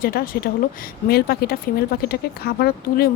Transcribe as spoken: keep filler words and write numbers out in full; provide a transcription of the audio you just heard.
যেটা সেটা হলো মেল পাখিটা ফিমেল পাখিটাকে খাবার তুলে।